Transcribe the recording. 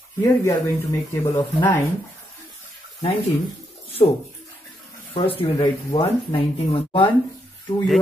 Here we are going to make table of 9, 19. So first you will write 1, 19, 1, 1, 2. You